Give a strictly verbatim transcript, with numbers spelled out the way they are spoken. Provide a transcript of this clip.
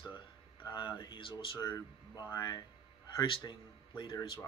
Uh, he is also my hosting leader as well.